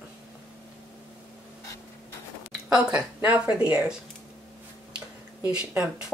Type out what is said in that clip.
Okay, now for the ears. You should have